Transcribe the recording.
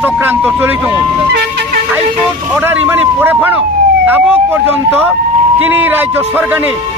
Chokranto choli tongo. High Court order rimani pore phano tabuk porjonto chini rajyo sorkarni.